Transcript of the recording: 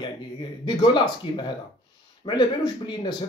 يعني dégueulasse كيما هذا، ما على بالوش بلي الناس.